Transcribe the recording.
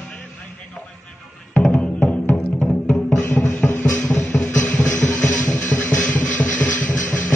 (no speech)